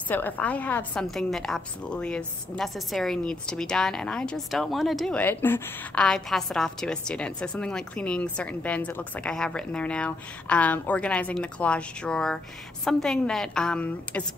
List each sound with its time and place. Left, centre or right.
0.1 s a woman's voice: centre